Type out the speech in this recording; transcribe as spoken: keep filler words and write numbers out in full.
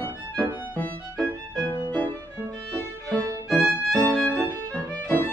(no speech)